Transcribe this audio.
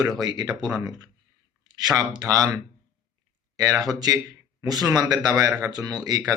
হয় এটা পুরানোর। সাবধান, এরা হচ্ছে মুসলমানদের দাবায় রাখার জন্য এই কাজ।